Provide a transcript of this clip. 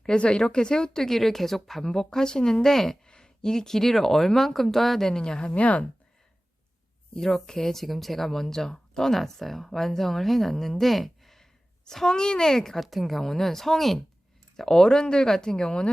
그래서 이렇게 새우뜨기를 계속 반복하시는데 이게 길이를 얼만큼 떠야 되느냐 하면 이렇게 지금 제가 먼저 떠놨어요. 완성을 해놨는데 성인의 같은 경우는 성인, 어른들 같은 경우는